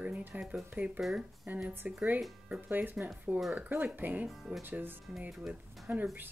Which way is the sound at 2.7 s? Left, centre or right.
Right.